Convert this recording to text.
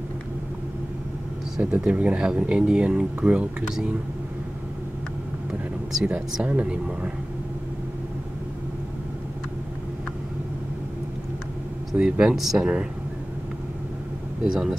Said that they were going to have an Indian grill cuisine, but I don't see that sign anymore. So the event center is on the